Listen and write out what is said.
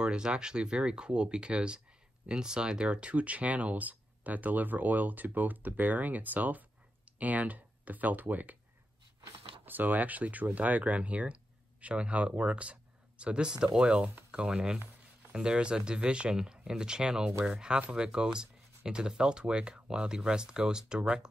Is actually very cool because inside there are two channels that deliver oil to both the bearing itself and the felt wick. So I actually drew a diagram here showing how it works. So this is the oil going in, and there's a division in the channel where half of it goes into the felt wick while the rest goes directly.